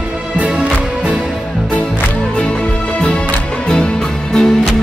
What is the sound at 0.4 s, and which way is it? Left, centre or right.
Music, right.